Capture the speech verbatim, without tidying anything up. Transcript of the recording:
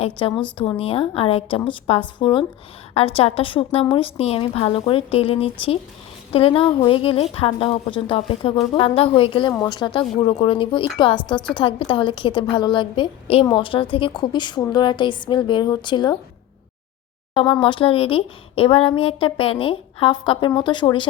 এক চামচ ধনিয়া আর এক চামচ পাঁচফোড়ন আর চারটা শুকনা মরিচ নিয়ে আমি ভালো করে টেলে নিচ্ছি। টেলে নেওয়া হয়ে গেলে ঠান্ডা হওয়া পর্যন্ত অপেক্ষা করব। ঠান্ডা হয়ে গেলে মশলাটা গুঁড়ো করে নিব। একটু আস্তে আস্তে থাকবে, তাহলে খেতে ভালো লাগবে। এই মশলাটা থেকে খুবই সুন্দর একটা স্মেল বের হচ্ছিল। আমার মশলা রেডি। এবার আমি একটা প্যানে হাফ কাপের মতো সরিষা।